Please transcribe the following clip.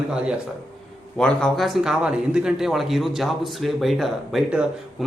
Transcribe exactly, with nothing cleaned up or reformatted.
Call చేస్తారు. వాళ్ళకి అవకాశం కావాలి. ఎందుకంటే వాళ్ళకి ఈరోజు జాబ్స్ లేవు బయట బయట.